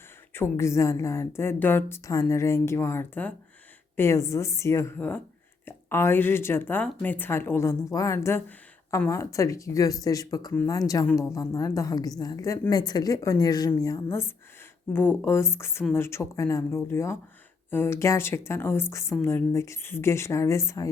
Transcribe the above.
Çok güzellerdi. 4 tane rengi vardı. Beyazı, siyahı ve ayrıca da metal olanı vardı. Ama tabii ki gösteriş bakımından camlı olanlar daha güzeldi. Metali öneririm yalnız. Bu ağız kısımları çok önemli oluyor. Gerçekten ağız kısımlarındaki süzgeçler vesaire.